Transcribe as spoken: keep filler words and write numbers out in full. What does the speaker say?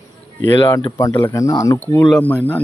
ఎలాంటి పంటలకైనా అనుకూలమైన.